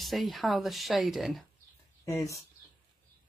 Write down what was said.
See how the shading is.